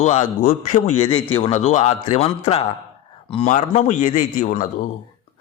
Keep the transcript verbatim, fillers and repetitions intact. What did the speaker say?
ఆ గోప్యము ఏదైతే ఉన్నదో, ఆ త్రిమంత్ర మర్మము ఏదైతే ఉన్నదో.